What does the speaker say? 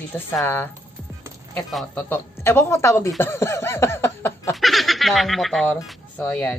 Dito sa, eto, to. Ewan ko kung tawag dito. Ng motor. So, ayan.